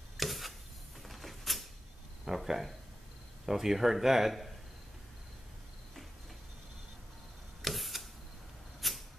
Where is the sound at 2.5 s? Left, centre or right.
Centre.